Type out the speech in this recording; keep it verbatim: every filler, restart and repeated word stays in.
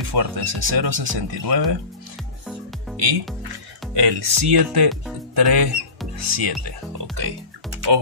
Fuerte ese cero sesenta y nueve y el siete tres siete. Ok. Ojo.